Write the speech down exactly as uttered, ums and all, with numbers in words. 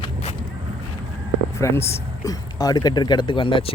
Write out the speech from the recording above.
Friends, ஆடு கட்டிருக்க இடத்துக்கு வந்தாச்சு.